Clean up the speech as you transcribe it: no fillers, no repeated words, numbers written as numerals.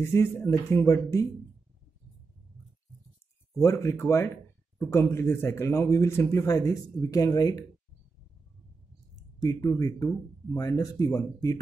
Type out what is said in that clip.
This is nothing but the work required to complete the cycle. Now we will simplify this. We can write P2 V2 minus P1. P2.